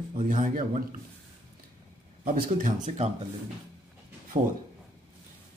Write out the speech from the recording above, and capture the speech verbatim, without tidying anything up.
और यहाँ आ गया वन टू। अब इसको ध्यान से काम कर लेंगे। फोर।